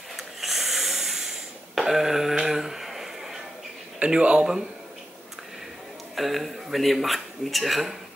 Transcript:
Een nieuw album. Wanneer mag ik niet zeggen.